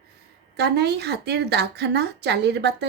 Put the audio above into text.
কানাই হাতের দাখানা চালের বাতায়।